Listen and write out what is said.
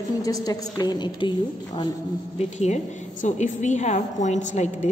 Let me just explain it to you a bit here. So if we have points like this.